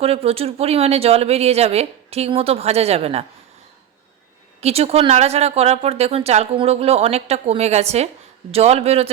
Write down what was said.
করে প্রচুর পরিমাণে জল বেরিয়ে যাবে, ঠিক মতো ভাজা যাবে না। কিছুক্ষণ নাড়াচাড়া করার পর দেখুন চাল কুমড়োগুলো অনেকটা কমে গেছে, জল বেরোতে।